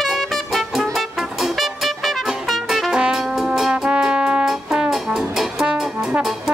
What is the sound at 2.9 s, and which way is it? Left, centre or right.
Brass instrument, centre.